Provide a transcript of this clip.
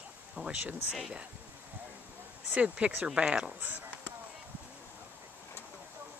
Oh, I shouldn't say that. Sid picks her battles.